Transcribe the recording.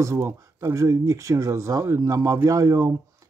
Także niech księża namawiają.